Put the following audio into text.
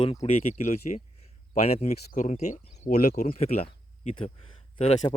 दोन पुडे 1-1 किलोची पाण्यात मिक्स करून ते ओलं करून फेकला इथं. तर अशा.